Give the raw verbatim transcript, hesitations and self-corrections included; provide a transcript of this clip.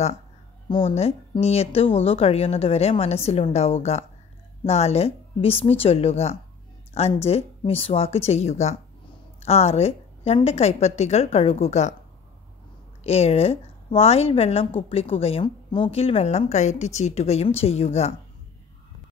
മൂന്ന്, നിയ്യത്ത് വുളു കഴിയുന്നതുവരെ മനസ്സിലുണ്ടാവുക. നാല്, ബിസ്മി ചൊല്ലുക. അഞ്ച്, മിസ്വാക്ക് ചെയ്യുക. ആറ്, രണ്ട് കൈപ്പത്തികൾ കഴുകുക. ഏഴ്, വായിൽ വെള്ളം കുപ്ലിക്കുകയും മൂക്കിൽ വെള്ളം കയറ്റി ചീറ്റുകയും ചെയ്യുക.